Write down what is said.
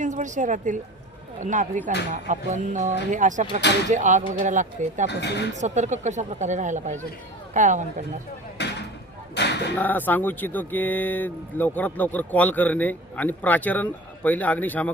चिंचवड शहरातील नागरिकांना आपण हे अशा प्रकारे जे आग वगैरे लागते त्यापासून सतर्क कशा प्रकारे राहायला पाहिजे, काय आवाहन करणार? त्यांना सांगू इच्छितो की लवकरात लवकर कॉल करणे आणि प्राचरण पहिले अग्निशामक.